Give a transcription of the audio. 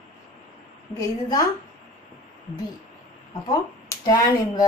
இங்கே இதுதான் பி. அப்போ tan inverse.